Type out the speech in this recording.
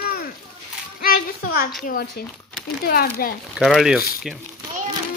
Эти сладкие очень. И твердые. Королевские.